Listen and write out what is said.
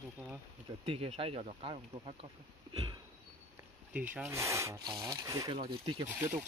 Tig kiag saib yog tom qab rau phab koj. Tig saib los tom. Tig kiag los ces tig kiag hauv siab tuaj.